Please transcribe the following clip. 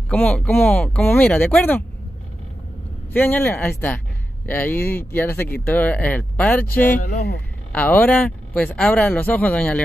Cómo mira, ¿de acuerdo? Sí, doña Leona, ahí está. Ahí ya se quitó el parche. Ahora, pues abra los ojos, doña Leona.